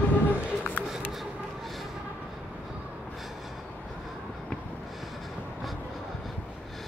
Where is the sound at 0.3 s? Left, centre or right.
Left.